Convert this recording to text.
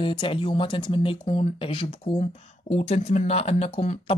تاع اليوم، تنتمنى يكون عجبكم وتنتمنى انكم.